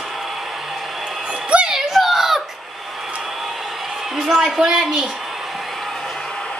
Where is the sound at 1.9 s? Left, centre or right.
Centre.